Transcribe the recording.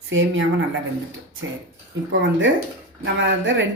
சேமியாவும் நல்லா வெந்துட்டு. சரி, இப்போ வந்து நம்ம வந்து 2